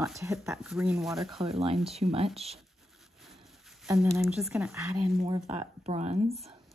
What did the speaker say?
Not to hit that green watercolor line too much. And then I'm just gonna add in more of that bronze.